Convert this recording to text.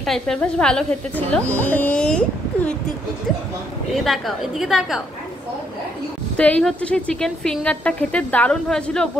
টাইপের, বেশ ভালো খেতে ছিল। এই তাকাও, এদিকে তাকাও। তো এই হচ্ছে সেই চিকেন ফিঙ্গারটা, খেতে দারুণ হয়েছিল। ওপর।